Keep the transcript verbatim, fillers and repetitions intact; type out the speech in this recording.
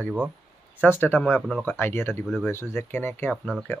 লাগিব। জাষ্ট এটা মই আপোনালোকক আইডিয়া এটা দিবলৈ গৈ আছোঁ যে কেনেকৈ আপোনালোকে।